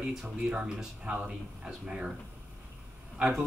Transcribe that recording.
To lead our municipality as mayor. I believe.